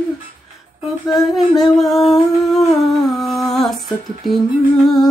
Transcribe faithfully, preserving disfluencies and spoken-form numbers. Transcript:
ඔබ එනවා සතුටින්.